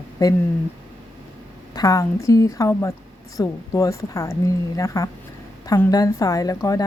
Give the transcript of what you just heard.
เป็น ทางที่เข้ามาสู่ตัวสถานีนะคะ ทางด้านซ้ายแล้วก็ด้าน